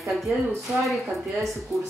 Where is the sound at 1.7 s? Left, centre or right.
Right.